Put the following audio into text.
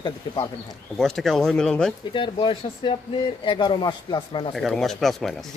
দিতে পারবেন ভাই। বয়সটা কেমন হয় মিলন ভাই? এটার বয়স আছে আপনার 11 মাস প্লাস মাইনাস। 11 মাস প্লাস মাইনাস।